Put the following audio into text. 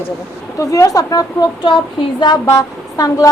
যাবে। তো ভিউয়ার্স, আপনারা ক্রপ টপ, হিজাব বা সানগ্লাস।